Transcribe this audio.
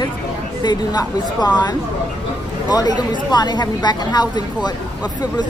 They do not respond. Or they don't respond, they have me back in housing court for frivolous.